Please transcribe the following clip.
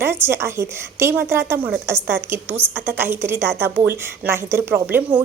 जे आहेत ते मात्र आता म्हणत असतात की तूच आता काहीतरी दादा बोल, नाहीतर प्रॉब्लेम होऊ.